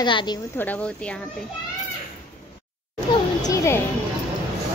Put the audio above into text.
लगा दी हूँ थोड़ा बहुत यहाँ पे। ऊंची रहे।